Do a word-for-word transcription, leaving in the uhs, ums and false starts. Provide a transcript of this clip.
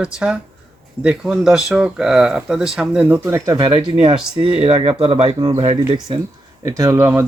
আচ্ছা, দেখুন দর্শক, আহ, আপনাদের সামনে নতুন একটা ভ্যারাইটি নিয়ে আসছি। এর আগে আপনারা বাইকোনুর ভ্যারাইটি দেখছেন, এটা হলো আমাদের।